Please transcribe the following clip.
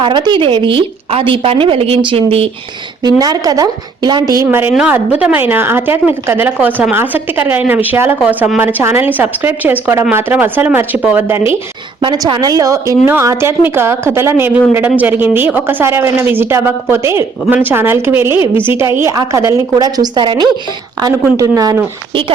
పార్వతీదేవి ఆ దీపాన్ని వెలిగించింది. విన్నారు కదా, ఇలాంటి మరెన్నో అద్భుతమైన ఆధ్యాత్మిక కథల కోసం, ఆసక్తికరమైన విషయాల కోసం మన ఛానల్ని సబ్స్క్రైబ్ చేసుకోవడం మాత్రం అస్సలు మర్చిపోవద్దండి. మన ఛానల్లో ఎన్నో ఆధ్యాత్మిక కథలు అనేవి ఉండడం జరిగింది. ఒక్కసారి ఎవరైనా విజిట్ అవ్వకపోతే మన ఛానల్కి వెళ్ళి విజిట్ అయ్యి ఆ కథల్ని కూడా చూస్తారని అనుకుంటున్నాను. ఈ